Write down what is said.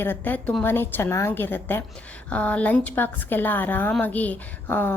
ಇರುತ್ತೆ, ತುಂಬಾ ಚೆನ್ನಾಗಿರುತ್ತೆ. ಲಂಚ್ ಬಾಕ್ಸ್ಗೆಲ್ಲ ಆರಾಮಾಗಿ.